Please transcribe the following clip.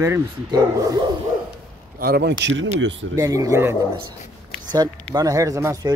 Verir misin teybimizi? Arabanın kirini mi gösteriyor? Ben ilgilendirmez. Sen bana her zaman söyle.